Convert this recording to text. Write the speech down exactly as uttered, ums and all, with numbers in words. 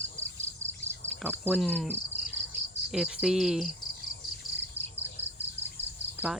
ขอบคุณ เอฟ ซี ฝาก